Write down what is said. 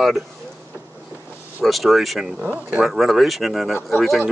Restoration, renovation, and everything.